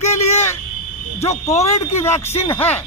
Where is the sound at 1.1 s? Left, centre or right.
Centre.